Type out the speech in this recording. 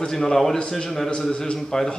Obviously not our decision, that is a decision by the